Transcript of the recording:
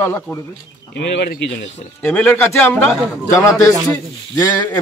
আল্লাহ করবে। এমএলএ বাড়িতে কি জন্য এসেছেন? এমএলএর কাছে আমরা জানাতে এসেছি যে।